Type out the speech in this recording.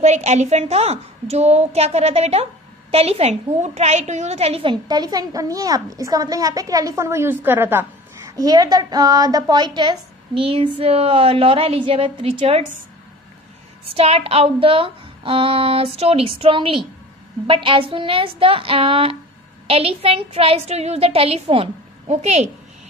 बार एक एलिफेंट था जो क्या कर रहा था बेटा, telephone, who try to use telephone, telephone नहीं है आप, इसका मतलब यहाँ पे टेलीफोन वो यूज कर रहा था। Here the poetess means Laura Elizabeth Richards start out the story strongly, but as soon as the elephant tries to use the telephone, okay,